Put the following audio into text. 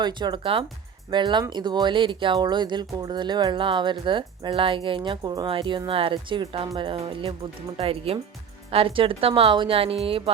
ഒഴിച്ചു കൊടുക്കാം. വെള്ളം ഇതുപോലെ ഇരിക്കാവുള്ളൂ, ഇതിൽ കൂടുതൽ വെള്ളം ആവരുത്. വെള്ളമായി കഴിഞ്ഞാൽ അരിയൊന്നും അരച്ച് കിട്ടാൻ വലിയ ബുദ്ധിമുട്ടായിരിക്കും. അരച്ചെടുത്ത മാവ് ഞാൻ ഈ